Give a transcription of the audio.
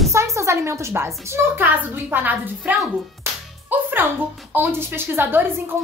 Só em seus alimentos bases. No caso do empanado de frango, o frango, onde os pesquisadores encontraram